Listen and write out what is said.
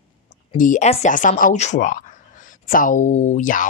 而 S23 Ultra 就有。